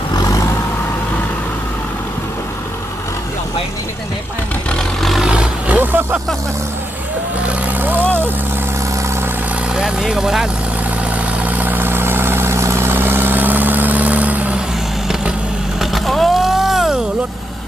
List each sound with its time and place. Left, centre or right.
0.1 s vehicle: left
4.8 s vehicle: centre
5.2 s roar: centre
7.4 s vehicle: right
9.7 s vehicle: centre
11.4 s vehicle: right
15.8 s vehicle: centre